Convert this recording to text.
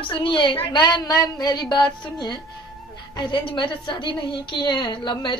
सुनिए ma'am, ma'am मेरी बात सुनिए। अरेंज मैरिज शादी नहीं किए हैं, लव मैरिज।